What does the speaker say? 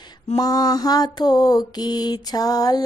माँ हाथों की छाला।